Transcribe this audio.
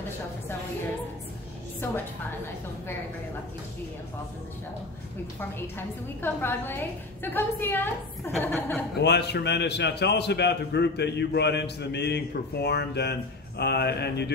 The show for several years. It's so much fun. I feel very, very lucky to be involved in the show. We perform 8 times a week on Broadway, so come see us. Well, that's tremendous. Now, tell us about the group that you brought into the meeting, performed, and you do.